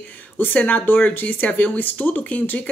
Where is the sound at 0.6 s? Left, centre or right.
Left.